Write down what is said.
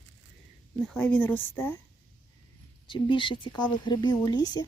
Нехай він росте. Чим більше цікавих грибів у лісі,